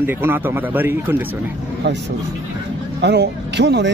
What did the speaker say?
で、この後またバリ行くんですよね。はい、そうです。今日の練